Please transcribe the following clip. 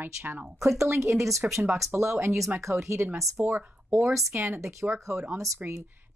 My channel. Click the link in the description box below and use my code HeatedMess4 or scan the QR code on the screen.